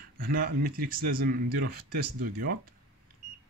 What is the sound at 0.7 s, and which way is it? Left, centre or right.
Speech, right.